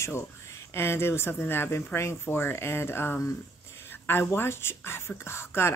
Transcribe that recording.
And it was something that I've been praying for. And I watched, I forgot, oh God,